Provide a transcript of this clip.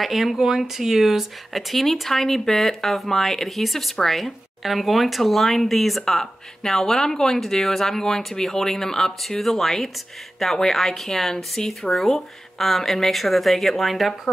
I am going to use a teeny tiny bit of my adhesive spray, and I'm going to line these up. Now what I'm going to do is I'm going to be holding them up to the light. That way I can see through and make sure that they get lined up.